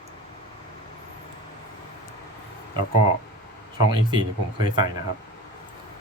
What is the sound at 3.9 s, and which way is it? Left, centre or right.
Speech, centre.